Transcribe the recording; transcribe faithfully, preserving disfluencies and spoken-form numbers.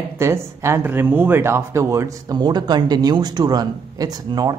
This and remove it afterwards, the motor continues to run. It's not